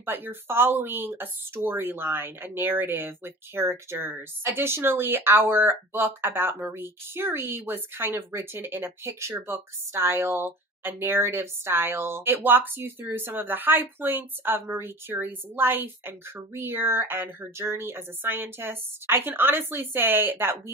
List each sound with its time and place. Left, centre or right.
0.0 s speech: right